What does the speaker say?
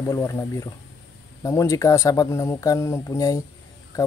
Kabel warna biru. Namun jika sahabat menemukan mempunyai